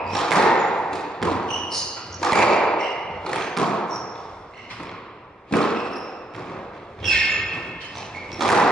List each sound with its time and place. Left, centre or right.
0.1 s thump: centre
5.5 s thump: centre
7.0 s a sound: centre